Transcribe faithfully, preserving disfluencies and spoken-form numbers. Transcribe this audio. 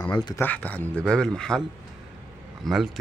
عملت تحت عند باب المحل، عملت.